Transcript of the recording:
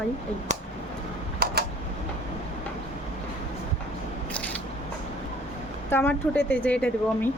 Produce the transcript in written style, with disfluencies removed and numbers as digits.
এই তো আমার ঠোঁটেতে যে এটা দেবো আমি।